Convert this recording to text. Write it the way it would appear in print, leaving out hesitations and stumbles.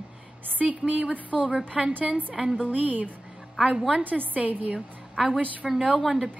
Seek me with full repentance and believe. I want to save you. I wish for no one to